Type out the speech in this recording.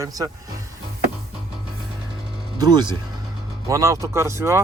Друзі, вона Автокарс.ua.